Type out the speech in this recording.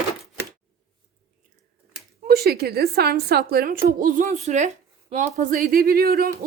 Bu şekilde sarımsaklarımı çok uzun süre muhafaza edebiliyorum.